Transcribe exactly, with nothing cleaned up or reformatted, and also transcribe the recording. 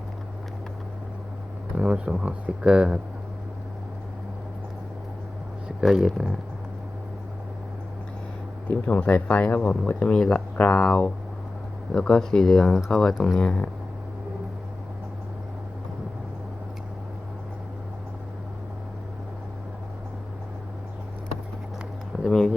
นี่เป็นส่วนของสติกเกอร์ครับ สติกเกอร์ยึดนะฮะ ที่ส่งสายไฟครับผมก็จะมีกราว แล้วก็สีเหลืองเข้ากับตรงนี้ฮะ มันจะมีวิธี